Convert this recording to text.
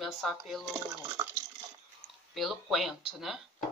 Começar pelo coentro, né?